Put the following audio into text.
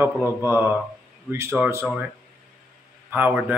Couple of restarts on it, powered down.